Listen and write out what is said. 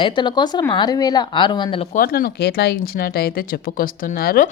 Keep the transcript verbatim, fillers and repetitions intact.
రైతుల కోసం ఆరు వేల ఆరు వందల కోట్లను కేటాయించినట్టు అయితే చెప్పుకొస్తున్నారు.